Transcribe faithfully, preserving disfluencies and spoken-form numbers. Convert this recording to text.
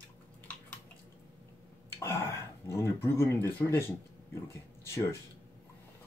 아, 오늘 불금인데 술 대신 이렇게 cheers.